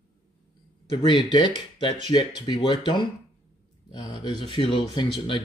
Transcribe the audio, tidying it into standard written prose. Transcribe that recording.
The rear deck, that's yet to be worked on. There's a few little things that need